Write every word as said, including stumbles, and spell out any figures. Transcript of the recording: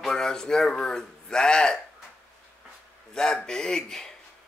But I was never that, that big.